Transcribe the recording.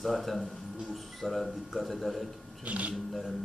Zaten bu hususlara dikkat ederek bütün birimlerimiz.